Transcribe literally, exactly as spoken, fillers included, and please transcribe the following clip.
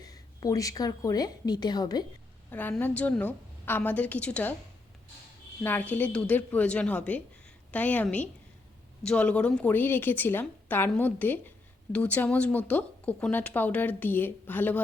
পরিষ্কার করে নিতে হবে। রান্নার জন্য আমাদের কিছুটা নারকেলের দুধের প্রয়োজন হবে, তাই আমি জল গরম করেই রেখেছিলাম। তার মধ্যে দু চামচ মতো কোকোনাট পাউডার দিয়ে ভালোভাবে।